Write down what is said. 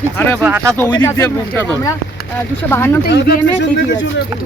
আরে আকাশ ওই দিক দিয়ে মুখটা ধর। আমরা 252টা ইভিএমে এগিয়ে আছি।